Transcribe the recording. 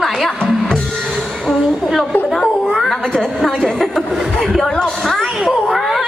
ไหนอะ หลบก็ได้ นั่งเฉยๆนั่งเฉย เดี๋ยวหลบให้